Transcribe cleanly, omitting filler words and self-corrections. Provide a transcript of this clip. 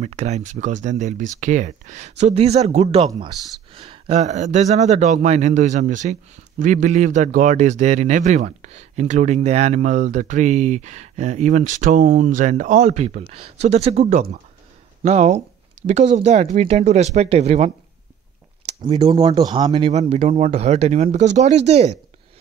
Crimes because then they'll be scared. So these are good dogmas. There's another dogma in Hinduism, you see. We believe that God is there in everyone, including the animal, the tree, even stones and all people. So that's a good dogma. Now, because of that, we tend to respect everyone. We don't want to harm anyone. We don't want to hurt anyone because God is there.